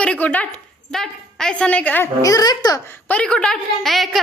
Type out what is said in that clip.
परी को डांट डांट, ऐसा नहीं इधर देख तो, परी को डांट। ए कर।